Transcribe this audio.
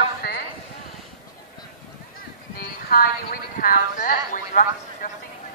Trophy is Heidi Wickenhauser with Justin.